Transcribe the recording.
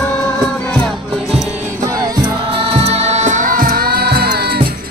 मैं अपनी पहचान।